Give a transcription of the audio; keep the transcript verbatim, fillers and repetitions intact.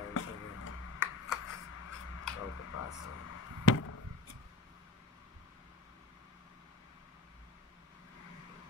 Bago papasok.